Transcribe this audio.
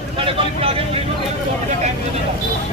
साढ़े कोल इत्थै आ गए, 2 मिनट दा टाइम देना।